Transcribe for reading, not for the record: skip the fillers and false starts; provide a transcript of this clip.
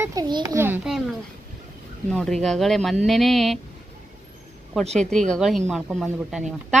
ನೋಡ್ರಿ, ಈಗಾಗಲೇ ಮೊನ್ನೆನೇ ಕೊಡ್ಸೈತ್ರಿ, ಈಗಾಗಲೇ ಹಿಂಗೆ ಮಾಡ್ಕೊಂಡ್ ಬಂದ್ಬಿಟ್ಟ ನೀವು.